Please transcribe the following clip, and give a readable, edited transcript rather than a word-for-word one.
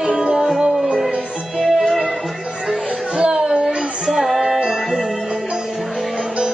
The Holy Spirit flow inside of me.